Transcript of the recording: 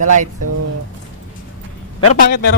The light, so Pero pangit meron.